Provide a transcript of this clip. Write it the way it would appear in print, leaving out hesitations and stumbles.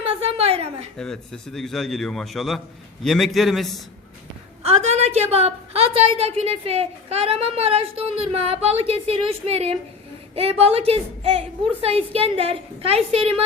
Ramazan Bayramı. Evet, sesi de güzel geliyor maşallah. Yemeklerimiz. Adana kebap, Hatay'da künefe, Kahramanmaraş dondurma, Balıkesir höşmerim, Bursa İskender, Kayseri.